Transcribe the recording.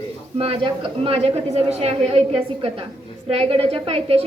माझ्या कथेचा विषय आहे ऐतिहासिक कथा. रायगडाच्या पायथ्याशी.